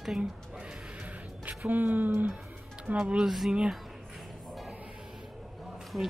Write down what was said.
Tem tipo uma blusinha.